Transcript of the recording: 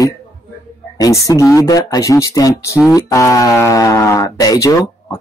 Em seguida, a gente tem aqui a Bagel.